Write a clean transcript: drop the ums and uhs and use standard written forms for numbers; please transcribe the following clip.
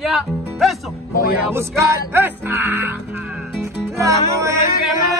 Eso, voy a buscar esa. La mujer que me